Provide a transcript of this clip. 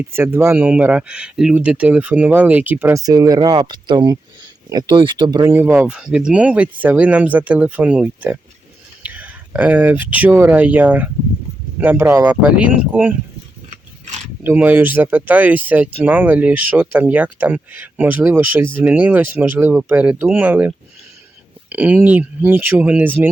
Два номера люди телефонували, які просили: раптом той, хто бронював, відмовиться, ви нам зателефонуйте. Вчора я набрала Полінку. Думаю ж, запитаюся, мало ли, що там, як там, можливо, щось змінилось, можливо, передумали. Ні, нічого не змінилося.